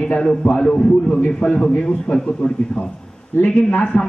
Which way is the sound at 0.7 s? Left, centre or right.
Centre.